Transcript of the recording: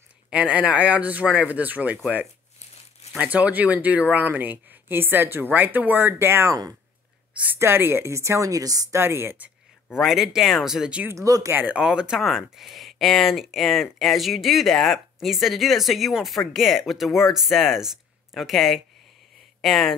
And I'll just run over this really quick. I told you in Deuteronomy, he said to write the word down. Study it. He's telling you to study it. Write it down so that you look at it all the time. And as you do that, he said to do that so you won't forget what the word says. Okay? And